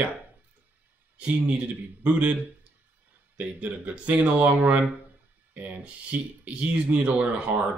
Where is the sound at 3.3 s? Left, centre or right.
Right.